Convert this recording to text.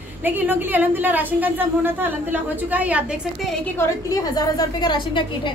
लेकिन इन लोगों के लिए अल्हम्दुलिल्लाह राशन का इंतजाम होना था, अल्हम्दुलिल्लाह हो चुका है। ये आप देख सकते हैं, एक एक औरत के लिए 1000-1000 रुपए का राशन का किट है।